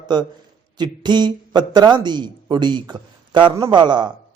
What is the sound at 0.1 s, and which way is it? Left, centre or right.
Speech, centre.